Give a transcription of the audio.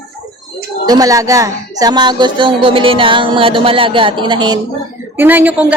Dumalaga. Sa mga gustong bumili ng mga dumalaga at inahin, tingnan nyo kung